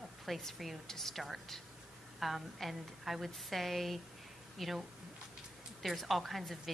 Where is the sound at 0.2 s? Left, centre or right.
Centre.